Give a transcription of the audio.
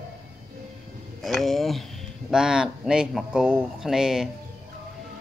អេបាទនេះមកគូគ្នា។